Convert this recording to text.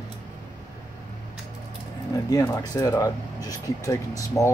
And again, like I said, I just keep taking